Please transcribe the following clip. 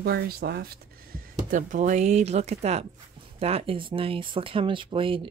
Bars left. The blade, look at that. That is nice. Look how much blade.